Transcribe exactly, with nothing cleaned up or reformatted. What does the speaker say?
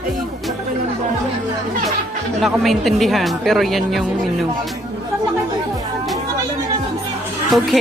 Wala akong maintindihan, pero yan yung menu. Okay.